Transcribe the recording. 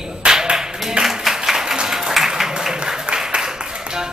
And then.